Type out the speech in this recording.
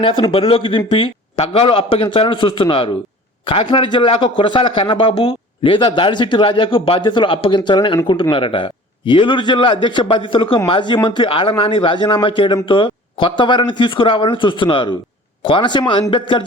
నేతను బరిలోకి దింపి పగ్గాలు అప్పగించాలని చూస్తున్నారు. కాకినాడ జిల్లాకు కురసాల కన్నబాబు లేదా దాడిశెట్టి రాజాకు బాధ్యతలు అప్పగించాలని అనుకుంటున్నారట. ఏలూరు జిల్లా అధ్యక్ష బాధ్యతలకు మాజీ మంత్రి ఆళ్లనాని రాజీనామా చేయడంతో కొత్త వారిని తీసుకురావాలని చూస్తున్నారు. కోనసీమ అంబేద్కర్.